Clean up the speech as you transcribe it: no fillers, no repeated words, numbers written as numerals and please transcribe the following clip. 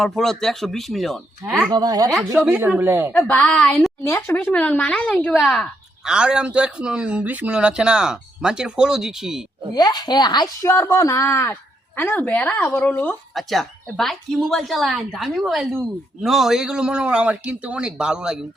আমার ফলো তো 120 মিলিয়ন। হ্যাঁ? বাবা, 120 মিলিয়ন বলে। এ ভাই, 120 মিলিয়ন মানাইলেন কিবা? আরে আমি তো 120 মিলিয়ন আছে না, মানুষের ফলো দিচ্ছি। এ হে, হাই সর্বনাশ, আনে বেড়া বড় লোক। আচ্ছা। এ ভাই, কি মোবাইল চালান? দামি মোবাইল দু। নো, এগুলো মনে হয় আমার কিন্তু অনেক ভালো লাগে।